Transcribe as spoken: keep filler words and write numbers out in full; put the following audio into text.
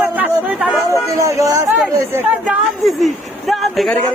বারো দিন আগে আজকে রয়েছে। এই গাড়ি।